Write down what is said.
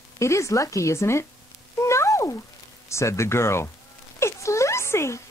It is lucky, isn't it? No, said the girl. It's Lucy.